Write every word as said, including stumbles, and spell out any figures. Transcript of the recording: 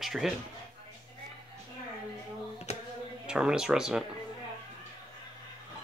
Extra hit. Terminus Resident.